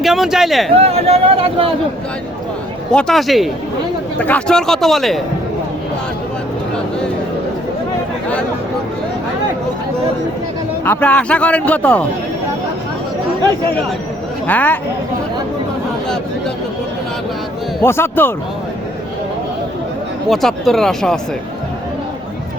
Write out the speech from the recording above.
কেমন চাইলে? 85। কাস্টমার কত বলে? আপনি আশা করেন কত? হ্যাঁ, 75। 75-এর আশা আছে।